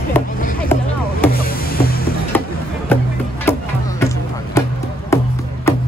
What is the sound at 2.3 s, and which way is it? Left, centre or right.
Music, centre.